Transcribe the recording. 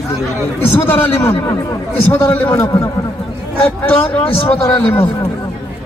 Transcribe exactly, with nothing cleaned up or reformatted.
ইসমতারা লিমন, ইসমতারা লিমন আপু, এক টন ইসমতারা লিমন।